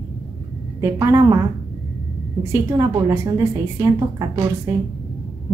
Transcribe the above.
De Panamá existe una población de 614.